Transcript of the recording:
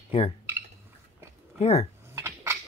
Here. Here.